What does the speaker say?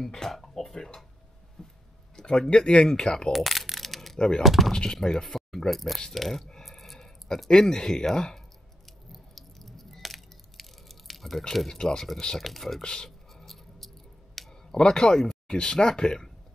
End cap off it. If I can get the end cap off, there we are. That's just made a fucking great mess there. And in here, I'm going to clear this glass up in a second, folks. I mean, I can't even fucking snap it.